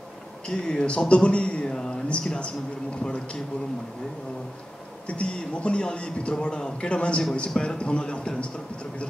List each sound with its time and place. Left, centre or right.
0.5 s a man's voice: centre
5.0 s a man's voice: left